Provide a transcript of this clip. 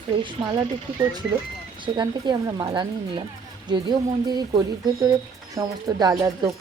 Fresh মালা বিক্রি করছিল, সেখান থেকে আমরা মালা নিয়ে নিলাম। যদিও মন্দিরের গলির ভেতরে সমস্ত ডালার দোকান।